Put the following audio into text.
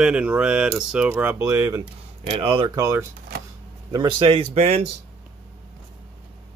Been in red and silver, I believe, and other colors. The Mercedes-Benz.